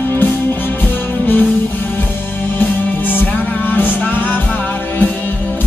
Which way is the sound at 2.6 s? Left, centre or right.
Left.